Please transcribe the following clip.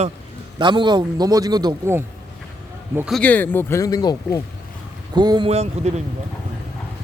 나무가 넘어진 것도 없고 뭐 크게 뭐 변형된 거 없고 그 모양 그대로입니다.